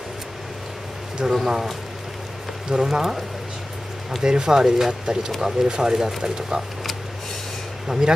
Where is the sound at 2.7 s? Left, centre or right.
Right.